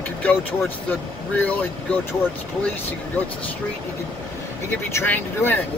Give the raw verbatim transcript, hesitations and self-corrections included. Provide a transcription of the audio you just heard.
He could go towards the real, he could go towards police, he could go to the street, he could, he could be trained to do anything.